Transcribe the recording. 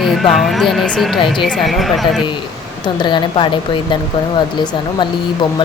ఇది బాగుంది అనేసి ట్రై చేశాను, బట్ అది తొందరగానే పాడైపోయింది అనుకొని వదిలేసాను. మళ్ళీ ఈ బొమ్మలు.